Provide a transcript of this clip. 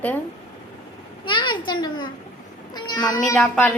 ഞാൻ കളിച്ചിട്ടുണ്ടോ? മമ്മി ഇതാ.